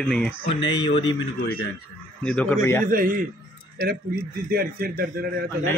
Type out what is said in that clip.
نہیں اے۔ او نہیں، اوہدی مینوں کوئی ٹینشن نہیں۔ نہیں، 2 روپیہ۔ صحیح، ایہدا پوری دیہاڑی سر درد نال رہیا۔